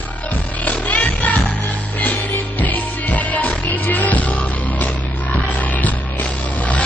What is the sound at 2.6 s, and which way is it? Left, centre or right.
Music, left.